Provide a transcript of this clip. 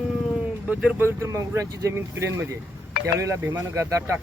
बद्दल बघितलं तर मंगरुळांची जमीन प्लेनमध्ये आहे. त्यावेळेला भीमानं गद्दार टाकला.